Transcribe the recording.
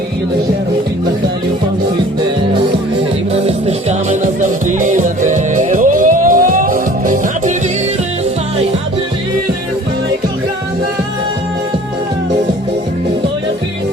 Лише розквітла, хай любов цвіте, рівними стежками назавжди веде. О, а ти віри знай, а ти віри знай, кохана, моя.